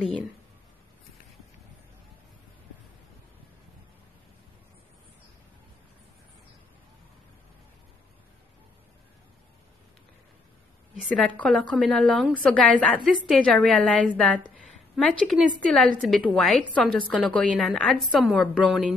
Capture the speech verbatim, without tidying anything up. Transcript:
You see that color coming along? So guys, at this stage I realized that my chicken is still a little bit white, so I'm just gonna go in and add some more browning.